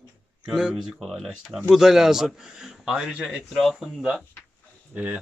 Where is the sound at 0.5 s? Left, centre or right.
Centre.